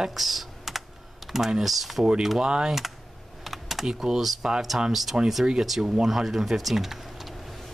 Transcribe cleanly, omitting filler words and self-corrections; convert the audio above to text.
X minus 40y equals 5 times 23 gets you 115.